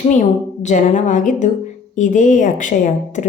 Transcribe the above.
ಲಕ್ಷ್ಮಿಯು ಜನನವಾಗಿದ್ದು ಇದೇ ಅಕ್ಷಯ.